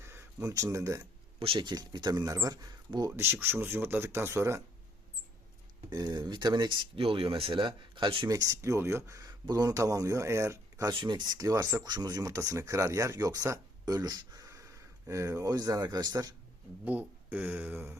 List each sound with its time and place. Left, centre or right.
0.0 s a sound: right
0.4 s speech: right
1.5 s speech: right
3.2 s speech: right
5.9 s speech: right
8.3 s speech: right
10.9 s speech: right
11.3 s speech: right
11.9 s speech: right
15.4 s speech: right
16.8 s speech: right